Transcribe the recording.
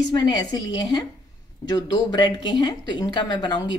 मैंने ऐसे लिए हैं जो 2 ब्रेड के हैं, तो इनका मैं बनाऊंगी।